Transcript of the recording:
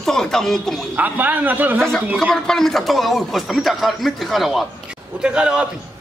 Toka hata mtu mwingine. Hapana, toka mtu mwingine. Sasa kama pale mitatoka huyu Costa, mitakala wapi? Utekala wapi?